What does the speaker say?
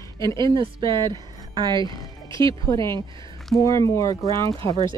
And in this bed, I keep putting more and more ground covers.